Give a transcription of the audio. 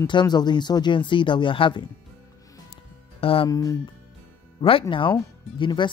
In terms of the insurgency that we are having. Right now, University.